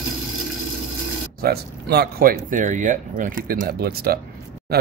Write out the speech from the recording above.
So that's not quite there yet. We're gonna keep getting that blitzed up. Now,